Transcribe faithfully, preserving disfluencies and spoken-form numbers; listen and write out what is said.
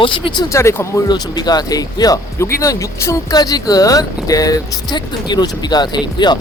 십이 층짜리 건물로 준비가 돼 있고요. 여기는 육 층까지는 이제 주택 등기로 준비가 돼 있고요.